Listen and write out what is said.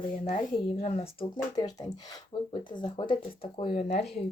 Енергії, і вже в наступний тиждень ви будете заходити з такою енергією.